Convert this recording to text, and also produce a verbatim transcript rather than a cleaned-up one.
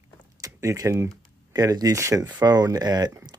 You can get a decent phone at